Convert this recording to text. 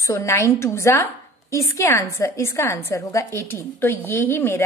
सो 9 2 जा, इसका आंसर होगा 18। तो ये ही मेरा।